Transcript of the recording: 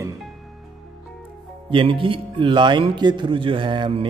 यानी कि लाइन के थ्रू जो है हमने।